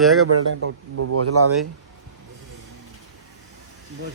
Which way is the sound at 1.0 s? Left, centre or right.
Right.